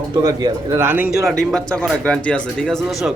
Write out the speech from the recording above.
টকটকা gear. এটা running জোড়া, ডিম বাচ্চা করা গ্যারান্টি আছে, ঠিক আছে দর্শক।